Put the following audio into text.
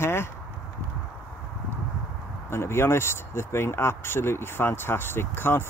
Hair. And to be honest, they've been absolutely fantastic. Can't